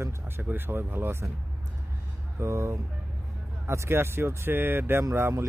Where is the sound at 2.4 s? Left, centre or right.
Right.